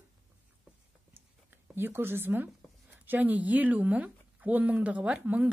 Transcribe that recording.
200 мың және 50 мың, 10 мыңдығы бар, мың.